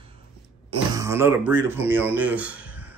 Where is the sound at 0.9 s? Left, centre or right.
Centre.